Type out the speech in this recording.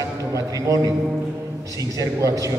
Santo matrimonio, sin ser coaccionado.